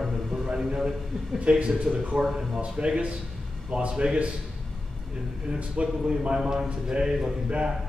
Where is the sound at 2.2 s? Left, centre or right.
Centre.